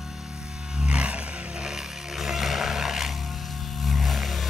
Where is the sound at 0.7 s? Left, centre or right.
Centre.